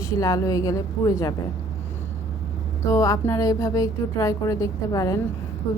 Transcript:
লাল হয়ে গেলে পুড়ে যাবে। তো আপনারা এভাবে একটু ট্রাই করে দেখতে পারেন। খুব।